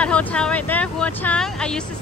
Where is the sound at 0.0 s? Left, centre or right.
Centre.